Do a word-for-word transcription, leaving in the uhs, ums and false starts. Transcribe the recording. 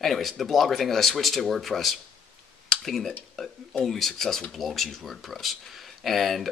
Anyways, the Blogger thing is I switched to WordPress, thinking that only successful blogs use WordPress. And